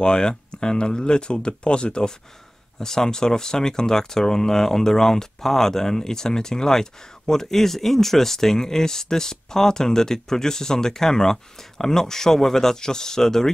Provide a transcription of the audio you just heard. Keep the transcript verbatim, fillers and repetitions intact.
Wire and a little deposit of uh, some sort of semiconductor on, uh, on the round pad, and it's emitting light. What is interesting is this pattern that it produces on the camera. I'm not sure whether that's just uh, the